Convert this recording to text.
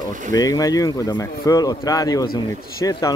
Ott végigmegyünk, oda meg föl, ott rádiózunk, itt sétálunk.